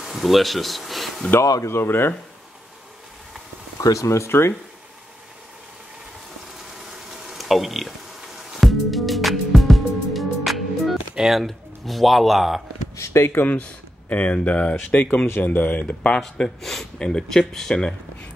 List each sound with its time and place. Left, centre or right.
0.0 s speech: centre
1.4 s speech: left
1.9 s speech: left
3.9 s speech: left
4.3 s speech: left
7.2 s a sound: centre
8.5 s music: centre
11.4 s speech: centre
12.9 s a sound: left
13.2 s speech: left
14.0 s speech: left
16.2 s speech: centre